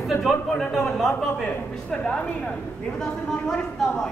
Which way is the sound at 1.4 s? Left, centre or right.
Centre.